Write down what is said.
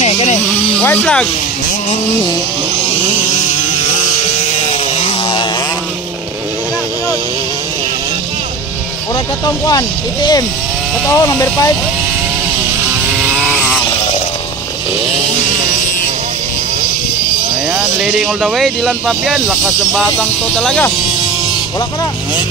Kani. White flag. Murag katong kuan, ATM. Kato number 5. Ayan, leading all the way, Dylan Fabian. Lakas ng batang to talaga. Wala pa na.